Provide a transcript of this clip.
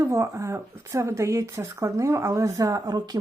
Це видається складним, але за роки.